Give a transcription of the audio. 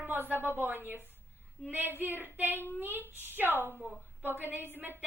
Забобонів. Не вірте нічому, поки не візьмете.